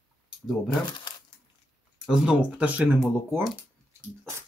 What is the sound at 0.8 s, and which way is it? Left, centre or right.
Speech, left.